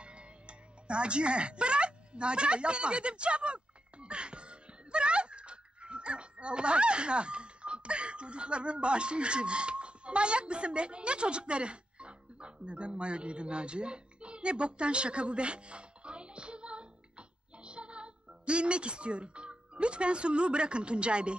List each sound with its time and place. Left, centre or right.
0.0 s music: right
17.6 s speech: right